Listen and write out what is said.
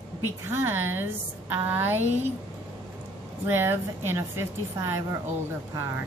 Because I live in a 55 or older park.